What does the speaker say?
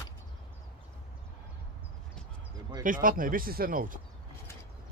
To je špatné, běž si sednout.